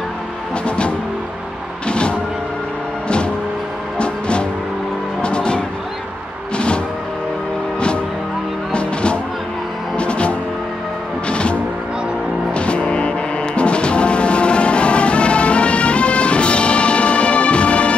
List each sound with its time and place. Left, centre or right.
0.7 s music: left
1.9 s vehicle: left
4.0 s music: left
8.7 s music: left
12.5 s music: left